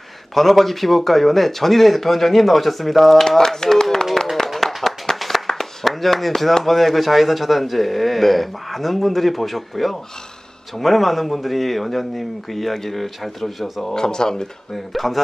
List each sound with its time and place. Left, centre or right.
0.3 s speech: centre
3.3 s speech: centre
3.8 s clapping: centre
5.5 s a sound: centre
5.9 s speech: centre
13.9 s speech: left
14.7 s speech: centre